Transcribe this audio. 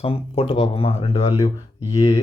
Some போட்டு பார்ப்போமா? ரெண்டு வேல்யூ ஏ.